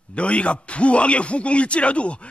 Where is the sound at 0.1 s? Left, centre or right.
Left.